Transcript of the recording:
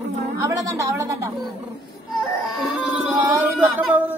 அவ்வளவுதான்டா, அவ்வளவுதான்டா.